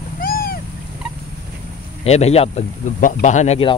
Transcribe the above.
ए भैया बाहर न गिराओ।